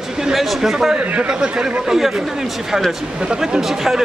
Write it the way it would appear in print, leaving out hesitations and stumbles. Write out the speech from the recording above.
كان معايا شي بطاقة التعريف. هي خليني نمشي في حالاتي، بغيت نمشي في حالاتي.